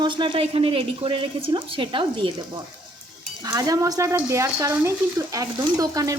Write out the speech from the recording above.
মশলাটা এখানে রেডি করে রেখেছিলাম সেটাও দিয়ে দেব। ভাজা মশলাটা দেওয়ার কারণে কিন্তু একদম দোকানের